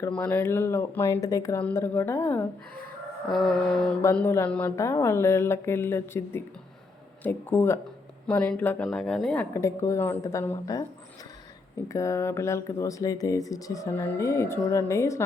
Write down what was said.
ఇక్కడ మన ఇళ్ళల్లో మా ఇంటి దగ్గర అందరు కూడా బంధువులు అనమాట. వాళ్ళ ఇళ్ళకి వెళ్ళి వచ్చిద్ది ఎక్కువగా, మన ఇంట్లో కన్నా కానీ అక్కడ ఎక్కువగా ఉంటుంది అనమాట. ఇంకా పిల్లలకి దోశలు అయితే వేసి ఇచ్చేసానండి. చూడండి.